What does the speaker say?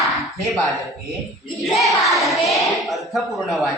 इथे बालके. इथे बालके. अर्थपूर्ण.